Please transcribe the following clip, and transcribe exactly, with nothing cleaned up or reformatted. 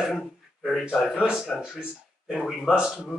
Very diverse countries, then we must move.